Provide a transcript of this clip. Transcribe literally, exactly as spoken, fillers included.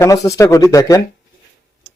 দেখানোর চেষ্টা করি, দেখেন।